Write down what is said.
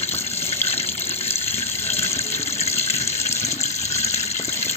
(no speech)